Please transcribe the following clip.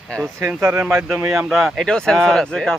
তো সেন্সরের মাধ্যমে আমরা এটাও সেন্সর আছে। যে।